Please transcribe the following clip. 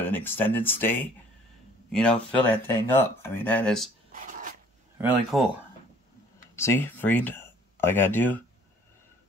An extended stay, you know, fill that thing up. I mean, that is really cool. See, Freed, all I gotta do,